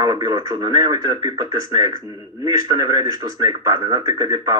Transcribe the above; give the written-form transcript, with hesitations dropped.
Malo bilo čudno, nemojte da pipate sneg, ništa ne vredi što sneg padne. Znate kad je pao